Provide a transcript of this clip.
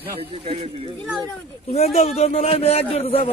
তুমি দাও তো না, এক।